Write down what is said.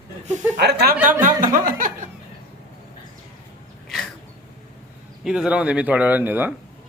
अरे थांब थांब थांब थांब. इथंच राहून दे, मी थोड्या वेळाने नेतो, हा.